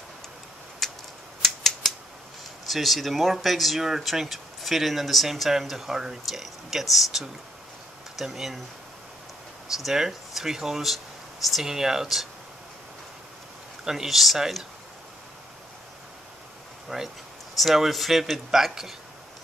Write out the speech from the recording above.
So you see, the more pegs you're trying to fit in at the same time, the harder it gets to put them in. So there, three holes sticking out on each side. Right. So now we flip it back.